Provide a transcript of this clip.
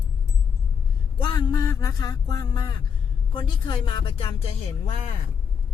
กว้างมากนะคะ กว้างมาก คนที่เคยมาประจำจะเห็นว่า